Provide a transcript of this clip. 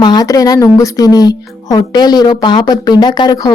ಮಾತ್ರೆನ ನುಂಗಿಸ್ತೀನಿ. ಹೊಟ್ಟೆಲಿರೋ ಪಾಪದ ಪಿಂಡ ಕರಗ್.